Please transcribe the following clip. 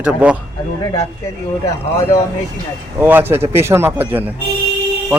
এটা আর ওটা ডাক্তারি, ওটা হাওয়া দেওয়া মেশিন আছে। ও আচ্ছা আচ্ছা, প্রেশার মাপার জন্য।